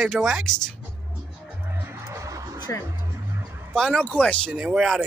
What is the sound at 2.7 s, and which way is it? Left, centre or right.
Speech, left.